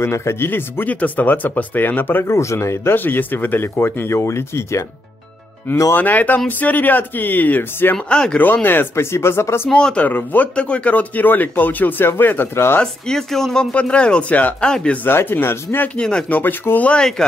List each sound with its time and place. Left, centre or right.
0.0 s speech: left
0.5 s speech: left
2.2 s speech: left
5.9 s speech: left
7.9 s speech: centre
8.6 s speech: left
9.7 s speech: centre
10.0 s speech: left
12.8 s speech: centre
13.7 s speech: centre
15.0 s speech: left
16.0 s speech: centre
16.3 s speech: left